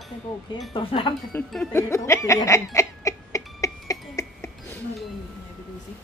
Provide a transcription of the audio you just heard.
ก็โอเคตอนรับเตะตกเตียง ไม่รู้อยู่ไหนไปดูสิ